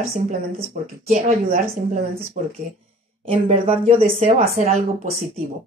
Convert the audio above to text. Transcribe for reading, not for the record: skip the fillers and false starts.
Simplemente es porque quiero ayudar, simplemente es porque en verdad yo deseo hacer algo positivo.